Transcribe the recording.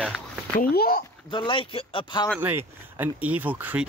The what? The lake, apparently, an evil creature.